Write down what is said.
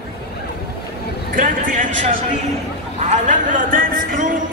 Granty and Charlene, Alamla Dance Group.